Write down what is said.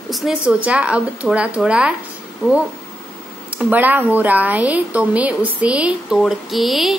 उसने सोचा अब थोड़ा थोड़ा वो बड़ा हो रहा है तो मैं उसे तोड़ के।